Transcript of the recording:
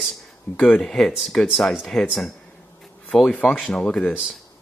Good hits, good sized hits, and fully functional. Look at this.